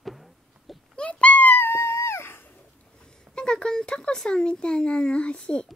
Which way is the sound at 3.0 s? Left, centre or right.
Left.